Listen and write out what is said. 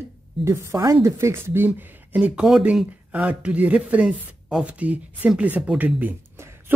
Define the fixed beam in according to the reference of the simply supported beam. So